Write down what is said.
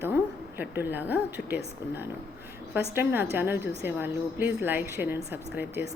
లడ్డూల్లాగా చుట్టేసుకున్నాను. First time నా channel చూసేవాళ్ళు please like, share and subscribe చేసుకో.